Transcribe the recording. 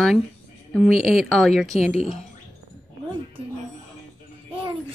And we ate all your candy. No, you didn't. And you